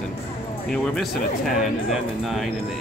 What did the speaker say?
And, you know, we're missing a 10 and then a 9 and the